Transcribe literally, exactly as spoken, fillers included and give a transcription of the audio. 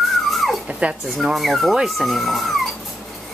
if that's his normal voice anymore.